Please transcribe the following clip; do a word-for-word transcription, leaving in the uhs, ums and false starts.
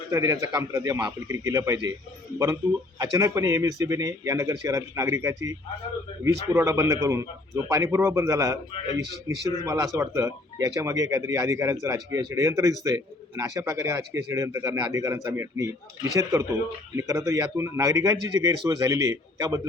सूचना देण्याचं काम करत या महापालिकेने केलं पाहिजे. परंतु अचानकपणे M S C बीने या नगर शहरातील नागरिकाची वीज पुरवठा बंद करून जो पाणी पुरवठा बंद झाला, तर निश्- निश्चितच मला असं वाटतं याच्यामागे काहीतरी अधिकाऱ्यांचं राजकीय षडयंत्र दिसतंय आणि अशा प्रकारे राजकीय षडयंत्र करण्या अधिकाऱ्यांचा मी यातनी निषेध करतो. आणि खरं तर यातून नागरिकांची जी गैरसोय झालेली आहे त्याबद्दल.